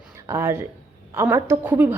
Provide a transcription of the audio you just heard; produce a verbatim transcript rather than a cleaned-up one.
আর আমার তো খুবই।